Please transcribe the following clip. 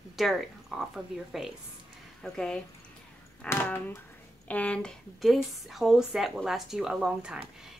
dirt off of your face, okay? And this whole set will last you a long time.